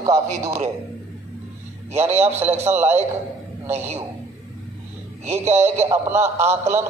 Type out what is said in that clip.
काफ़ी दूर है, यानी आप सिलेक्शन लायक नहीं हो। ये क्या है कि अपना आकलन।